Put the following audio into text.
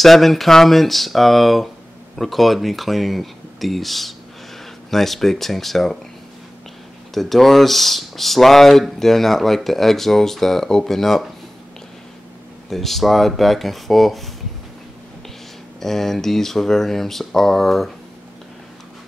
7 comments, I'll record me cleaning these nice big tanks out. The doors slide, they're not like the Exos that open up. They slide back and forth. And these vivariums are